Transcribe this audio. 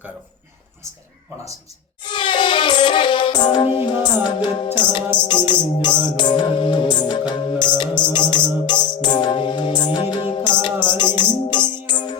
നമസ്കാരം. നമസ്കാരം. ഓണാശംസകൾ. അണിവാകച്ചാത്തിൽ ഞാൻ ഉണർന്നു കണ്ണാ, മിഴിനീരിൽ കാളിന്ദിയൊഴുകുന്നു.